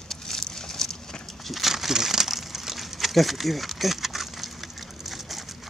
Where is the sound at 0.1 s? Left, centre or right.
Centre.